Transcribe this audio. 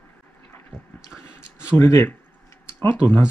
それで、あと謎。